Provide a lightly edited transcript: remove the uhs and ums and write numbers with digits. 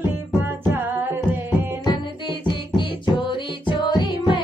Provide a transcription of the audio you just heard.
बाजार रे। नंदी जी की चोरी चोरी मैं।